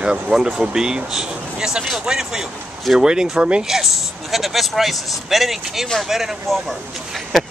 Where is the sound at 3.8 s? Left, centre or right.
Centre.